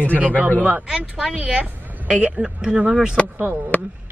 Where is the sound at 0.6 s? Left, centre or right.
Right.